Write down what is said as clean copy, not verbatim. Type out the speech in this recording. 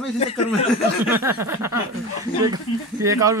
इसी चक्कर में। एक और।